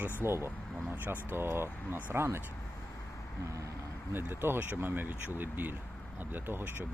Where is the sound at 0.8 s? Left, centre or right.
Right.